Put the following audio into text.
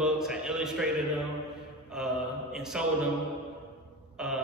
Books, I illustrated them and sold them.